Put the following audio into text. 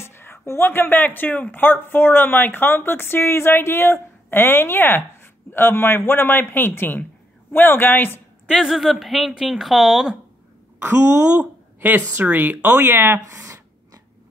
Welcome back to part 4 of my comic book series idea, and yeah, of my one of my painting. Well guys, this is a painting called Cool History. Oh yeah.